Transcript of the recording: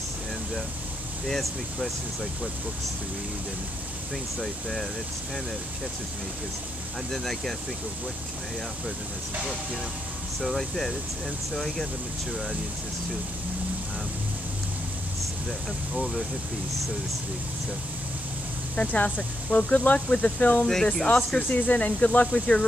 And they ask me questions like what books to read and things like that. It's kind of catches me because, and then I got to think of what can I offer them as a book, you know. So like that, and so I get the mature audiences too, the older hippies, so to speak. So fantastic. Well, good luck with the film this Oscar season, and good luck with your